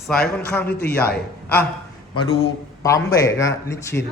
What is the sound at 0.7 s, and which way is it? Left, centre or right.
Speech, left.